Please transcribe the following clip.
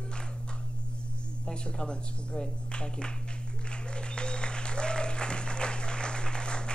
Thanks for coming. It's been great. Thank you.